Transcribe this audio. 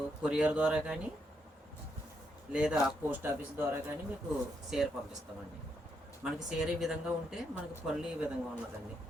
Courier ద్వారా కానీ లేదా పోస్ట్ ఆఫీస్ ద్వారా కానీ మీకు చీర పంపిస్తామండి. మనకి చీర ఈ విధంగా ఉంటే మనకి పళ్ళు ఈ విధంగా ఉన్నదండి.